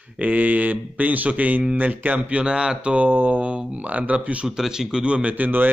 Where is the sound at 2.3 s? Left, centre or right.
Right.